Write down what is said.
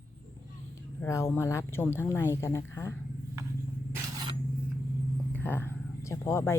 เรามารับชมทั้งในกันนะคะ ค่ะ เฉพาะใบ